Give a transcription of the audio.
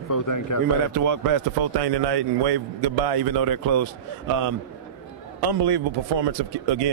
We might have to walk past the Pho Thang tonight and wave goodbye, even though they're closed. Unbelievable performance again.